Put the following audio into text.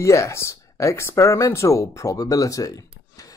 Yes, experimental probability.